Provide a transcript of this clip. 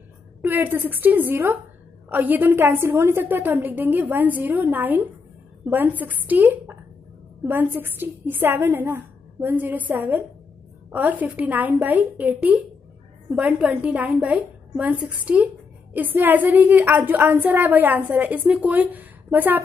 2 8 16 0, और ये दोनों कैंसिल हो नहीं सकता तो हम लिख देंगे 109 160 167 है ना, 107 और 59 बाई 80 129 बाई 160। इसमें ऐसा नहीं कि जो आंसर आए वही आंसर है, इसमें कोई बस आप।